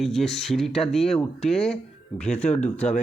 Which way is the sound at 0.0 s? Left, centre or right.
Centre.